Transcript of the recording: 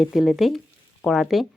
তেলেতেই কড়াতে।